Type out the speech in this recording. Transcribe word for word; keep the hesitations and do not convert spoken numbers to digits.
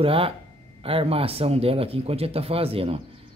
A armação dela aqui enquanto a gente tá fazendo, ó.